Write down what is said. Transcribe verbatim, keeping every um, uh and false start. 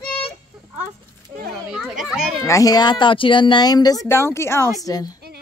Right here, I thought you done named this donkey Austin.